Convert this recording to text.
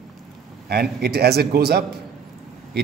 And as it goes up, it